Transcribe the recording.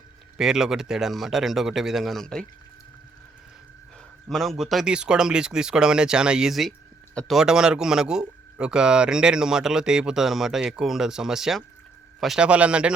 పేర్లు ఒకటి తేడా అనమాట, రెండు ఒకటే విధంగానే ఉంటాయి. మనం గుత్తకు తీసుకోవడం, లీజుకు తీసుకోవడం అనేది చాలా ఈజీ. తోట వనరుకు మనకు ఒక రెండే రెండు మాటల్లో తెగిపోతుంది అనమాట, ఎక్కువ ఉండదు సమస్య. First of all ఏంటంటే.